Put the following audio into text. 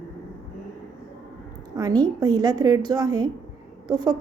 आणि पहिला थ्रेड जो आहे तो फक्त.